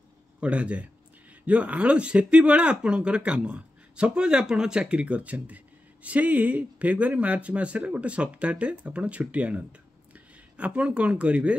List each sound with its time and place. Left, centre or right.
0.4 s speech: centre